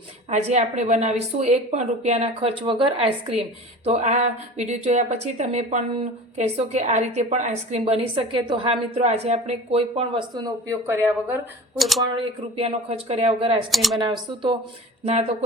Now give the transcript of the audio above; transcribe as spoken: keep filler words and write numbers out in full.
આજે આપણે બનાવીશું એક પણ રૂપિયાના ખર્ચ વગર આઈસ્ક્રીમ. તો આ વિડીયો જોયા પછી તમે પણ કહેશો કે આ રીતે પણ આઈસ્ક્રીમ બની શકે. તો હા મિત્રો, આજે આપણે કોઈ પણ વસ્તુનો ઉપયોગ કર્યા વગર, કોઈ પણ એક રૂપિયાનો ખર્ચ કર્યા વગર આઈસ્ક્રીમ બનાવીશું. તો ના તો.